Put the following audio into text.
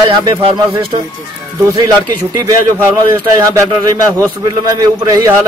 यहाँ पे फार्मासिस्ट, दूसरी लड़की छुट्टी पे है जो फार्मासिस्ट है। यहाँ वेटरनरी में हॉस्पिटल में भी ऊपर यही हाल।